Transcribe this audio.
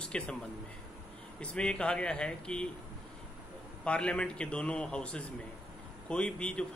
उसके संबंध में है। इसमें ये कहा गया है कि पार्लियामेंट के दोनों हाउसेज में कोई भी जो।